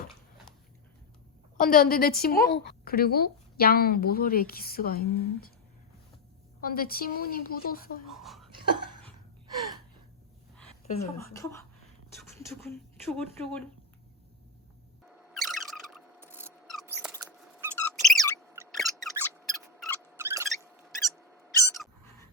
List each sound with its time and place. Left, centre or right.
1.5 s a woman's voice: left
6.6 s a woman's voice: left
8.2 s speech: centre
10.6 s speech: centre
15.0 s a sound: centre
17.6 s squeak: centre